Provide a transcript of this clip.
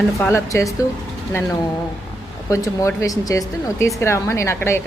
నన్ను ఫాలోఅప్ చేస్తూ, నన్ను కొంచెం మోటివేషన్ చేస్తూ, నువ్వు తీసుకురామ్మా, నేను అక్కడ.